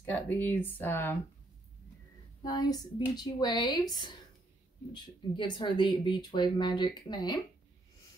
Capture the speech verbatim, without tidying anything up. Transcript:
Got these um, nice beachy waves, which gives her the Beachwave Magic name.